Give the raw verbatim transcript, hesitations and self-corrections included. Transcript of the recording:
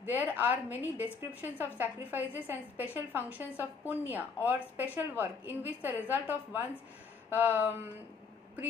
There are many descriptions of sacrifices and special functions of punya or special work in which the result of one's um,